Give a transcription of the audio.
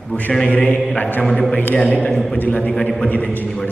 भूषण हिरे राज्यामध्ये पहिले आलेत आणि उपजिल्हाधिकारीपदी त्यांची निवड.